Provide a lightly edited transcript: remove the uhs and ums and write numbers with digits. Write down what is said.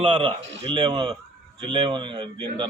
ಕೋಲಾರ ಜಿಲ್ಲೆಯಿಂದ.